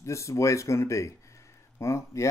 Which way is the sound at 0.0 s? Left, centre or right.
Left.